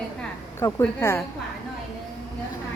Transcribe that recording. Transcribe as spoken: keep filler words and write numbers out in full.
ค่ะ ขอบคุณค่ะ แล้วก็เลี้ยวขวาหน่อยนึงเลี้ยวซ้าย